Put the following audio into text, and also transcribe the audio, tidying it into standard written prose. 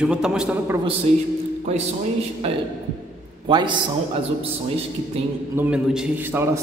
Eu vou estar mostrando para vocês quais são as opções que tem no menu de restauração.